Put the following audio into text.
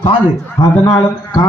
காது. அதனால.